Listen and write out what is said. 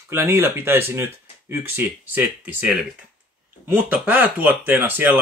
Kyllä niillä pitäisi nyt yksi setti selvitä. Mutta päätuotteena siellä